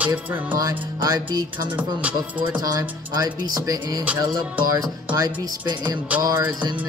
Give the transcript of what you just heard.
Different mind. I be coming from before time. I be spitting hella bars. I be spitting bars in.